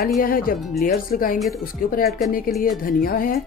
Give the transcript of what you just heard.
लिया है, जब लेयर्स लगाएंगे तो उसके ऊपर ऐड करने के लिए धनिया है।